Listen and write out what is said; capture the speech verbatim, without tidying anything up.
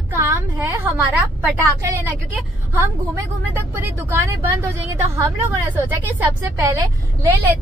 काम है हमारा पटाखे लेना, क्योंकि हम घूमे घूमे तक पूरी दुकानें बंद हो जाएंगी, तो हम लोगों ने सोचा कि सबसे पहले ले लेते।